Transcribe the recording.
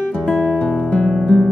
(no speech)